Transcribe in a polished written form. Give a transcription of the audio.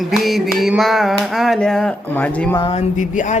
दीदी मा आल्या, माझी मान दीदी आल्या.